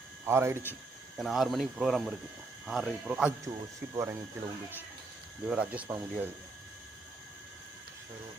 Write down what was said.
6 ஆயிடுச்சு. ஏன்னா 6 மணிக்கு ப்ரோக்ராம் இருக்குது. 6:30 ஐயோ, சீப்பு வரேங்க, கீழே விழுந்துச்சு. இது வேறு அட்ஜஸ்ட் பண்ண முடியாது. சரி.